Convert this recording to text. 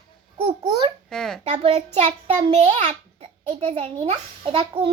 কুকুর, হ্যাঁ। তারপরে চারটা মেয়ে, এটা জানি না, এটা।